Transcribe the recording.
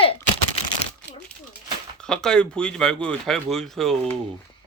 가까이 보이지 말고요. 잘 보여주세요.